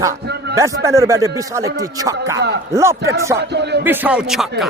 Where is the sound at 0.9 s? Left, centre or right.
Centre.